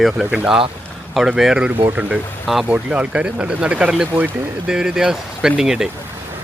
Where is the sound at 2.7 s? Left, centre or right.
Right.